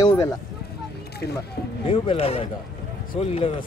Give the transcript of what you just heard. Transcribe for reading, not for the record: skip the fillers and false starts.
ಬೇವು ಬೆಲ್ಲ ಸಿನಿಮಾ. ಬೇವು ಬೆಲ್ಲ ಅಲ್ಲ, ಇದು ಸೋಲಿಲ್ಲದ.